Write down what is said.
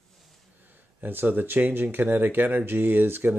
And so the change in kinetic energy is going